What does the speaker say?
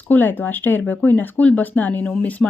School ಆಯಿತು, ಅಷ್ಟೇ ಇರಬೇಕು. ಇನ್ನು ಸ್ಕೂಲ್ ಬಸ್ನ ನೀನು ಮಿಸ್.